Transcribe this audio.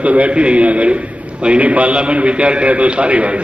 તો બેઠી અહીંયા આગળ, અહીંની પાર્લામેન્ટ વિચાર કરે તો સારી વાત.